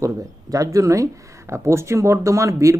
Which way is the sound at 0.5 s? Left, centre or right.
Right.